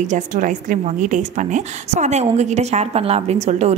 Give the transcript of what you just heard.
Just ஒரு ice cream வாங்கி taste பண்ணேன். ஸோ அதை உங்ககிட்ட ஷேர் பண்ணலாம் அப்படின்னு சொல்லிட்டு ஒரு